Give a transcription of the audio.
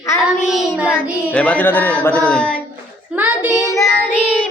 আমি মদিনার বাতিটা দে রে, বাতিটা দে। পাগল। মদিনারি।